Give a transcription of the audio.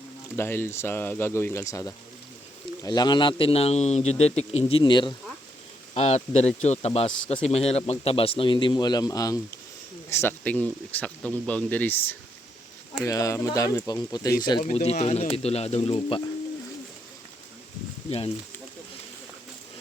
Dahil sa gagawing kalsada. Kailangan natin ng geodetic engineer at diretso tabas kasi mahirap magtabas nang hindi mo alam ang eksaktong boundaries. Kaya madami pang potential po dito na tituladong lupa. Yan.